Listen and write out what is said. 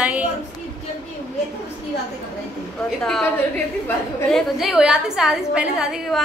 और उसकी जब भी हुए थे उसकी बातें कर रहे थे। बताओ। देखो जी हो जाती शादी से पहले, शादी के बाद।